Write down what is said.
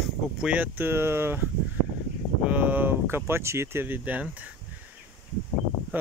Cu puiet căpăcit, evident.